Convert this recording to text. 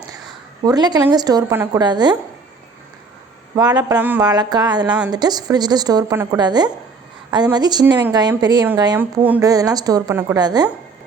உருளைக்கிழங்கு ஸ்டோர் பண்ணக்கூடாது. வாழைப்பழம், வாழைக்காய் அதெல்லாம் வந்துட்டு ஃப்ரிட்ஜில் ஸ்டோர் பண்ணக்கூடாது. அது மாதிரி சின்ன வெங்காயம், பெரிய வெங்காயம், பூண்டு இதெல்லாம் ஸ்டோர் பண்ணக்கூடாது.